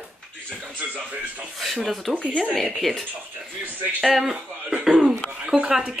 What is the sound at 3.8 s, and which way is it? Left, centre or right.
Speech, right.